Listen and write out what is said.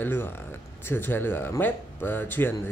Lửa, sửa chòe lửa mép truyền.